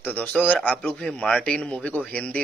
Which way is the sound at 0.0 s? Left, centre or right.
Left.